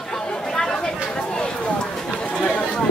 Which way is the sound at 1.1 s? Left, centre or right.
Left.